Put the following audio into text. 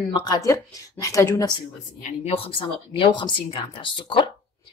المقادير نحتاجو نفس الوزن، يعني 150 غرام تاع السكر.